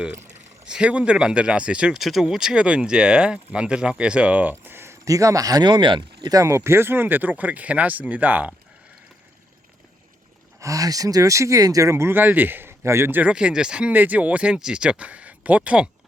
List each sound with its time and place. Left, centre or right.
0.6 s speech: centre
2.0 s speech: centre; by 4.9 s right
5.0 s speech: right
6.3 s speech: right
10.6 s speech: right
13.3 s speech: centre